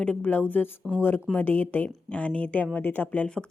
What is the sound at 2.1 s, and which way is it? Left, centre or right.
Speech, left.